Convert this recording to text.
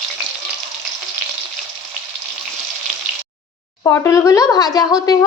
পটলগুলো ভাজা হতে।